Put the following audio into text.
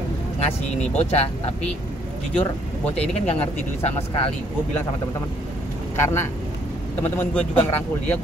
Ngasih ini bocah, tapi jujur bocah ini kan nggak ngerti duit sama sekali. Gue bilang sama teman-teman, karena teman-teman gue juga ngerangkul dia.